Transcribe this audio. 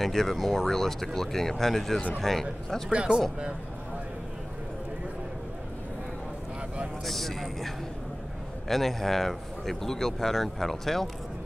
And give it more realistic looking appendages and paint. That's pretty cool. Let's see. And they have a bluegill pattern paddle tail.